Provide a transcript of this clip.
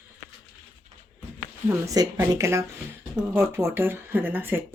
நம்ம செட் பண்ணிக்கலாம். Hot water அதெல்லாம் செட்.